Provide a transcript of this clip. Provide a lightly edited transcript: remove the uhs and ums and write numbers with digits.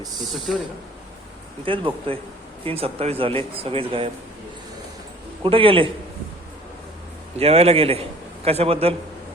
ही सुट्टीवर आहे का? मी तेच बघतोय, 3:27 झाले, सगळेच गायब. कुठे गेले? जेवायला गेले. कशाबद्दल?